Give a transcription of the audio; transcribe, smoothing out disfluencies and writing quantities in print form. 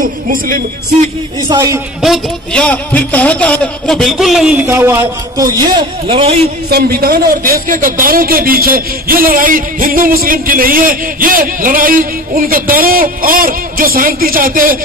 मुस्लिम, सिख, ईसाई, बुद्ध या फिर कहाँ का है, वो बिल्कुल नहीं लिखा हुआ है। तो ये लड़ाई संविधान और देश के गद्दारों के बीच है। ये लड़ाई हिंदू मुस्लिम की नहीं है। ये लड़ाई उन गद्दारों और जो शांति चाहते हैं।